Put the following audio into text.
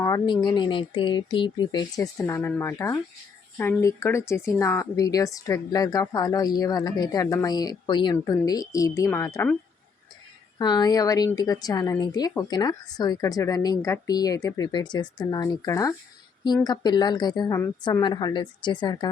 మార్నింగే నేనైతే tea prepare చేస్తున్నాను అనమాట. అండ్ ఇక్కడ వచ్చేసి నా వీడియోస్ రెగ్యులర్గా ఫాలో అయ్యే వాళ్ళకైతే అర్థమైపోయి ఉంటుంది ఇది మాత్రం ఎవరింటికి వచ్చాననేది, ఓకేనా. సో ఇక్కడ చూడండి, ఇంకా టీ అయితే ప్రిపేర్ చేస్తున్నాను ఇక్కడ. ఇంకా పిల్లలకైతే సమ్మర్ హాలిడేస్ ఇచ్చేసారు కదా.